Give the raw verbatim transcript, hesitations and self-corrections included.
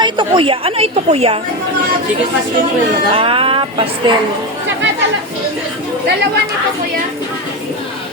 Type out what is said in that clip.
Ano ito, kuya? Ano ito, kuya? Chicken pastel po yun, madam. Ah, pastel. Tsaka dala- dalawa nito, kuya.